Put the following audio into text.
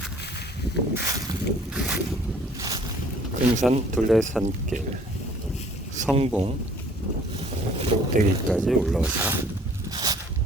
금산 둘레산길 성봉 꼭대기까지 올라와서.